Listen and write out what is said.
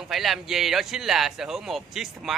Phải làm gì đó chính là sở hữu một chiếc.